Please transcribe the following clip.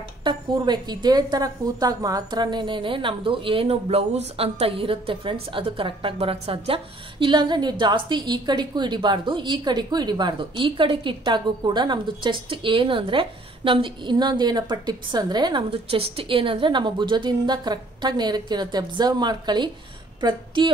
ಕರೆಕ್ಟಾಗಿ ಕೂರ್ಬೇಕು. ಇದೇ ಥರ ಕೂತಾಗ ಮಾತ್ರನೇ ನಮ್ಮದು ಏನು ಬ್ಲೌಸ್ ಅಂತ ಇರುತ್ತೆ ಫ್ರೆಂಡ್ಸ್, ಅದು ಕರೆಕ್ಟಾಗಿ ಬರೋಕ್ಕೆ ಸಾಧ್ಯ. ಇಲ್ಲಾಂದರೆ ನೀವು ಜಾಸ್ತಿ ಈ ಕಡೆಗೂ ಹಿಡಿಬಾರ್ದು, ಈ ಕಡೆಗೂ ಹಿಡಿಬಾರ್ದು. ಈ ಕಡೆಗೆ ಇಟ್ಟಾಗೂ ಕೂಡ ನಮ್ಮದು ಚೆಸ್ಟ್ ಏನು ಅಂದರೆ, ನಮ್ದು ಇನ್ನೊಂದು ಏನಪ್ಪ ಟಿಪ್ಸ್ ಅಂದರೆ, ನಮ್ಮದು ಚೆಸ್ಟ್ ಏನಂದರೆ ನಮ್ಮ ಭುಜದಿಂದ ಕರೆಕ್ಟಾಗಿ ನೇರಕ್ಕಿರುತ್ತೆ. ಅಬ್ಸರ್ವ್ ಮಾಡ್ಕೊಳ್ಳಿ. ಪ್ರತಿ.